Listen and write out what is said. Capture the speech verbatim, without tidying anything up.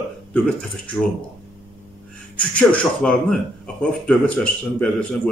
Dövlət təfəkkürü olmalıdır. Küçə uşaqlarını aparıb dövlət vəzifəsinin vəzifəsinə.